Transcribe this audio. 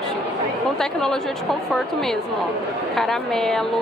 Com tecnologia de conforto mesmo, ó. Caramelo.